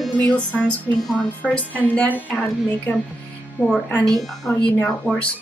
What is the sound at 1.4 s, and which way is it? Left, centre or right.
A woman's voice, centre.